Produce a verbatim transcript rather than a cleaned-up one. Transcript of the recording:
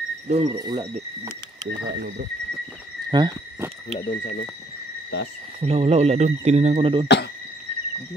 Doon bro, ula doon sa ano bro? Ha? Ula doon sa ano? Taas? Wala, wala, wala doon. Tinignan ko na doon.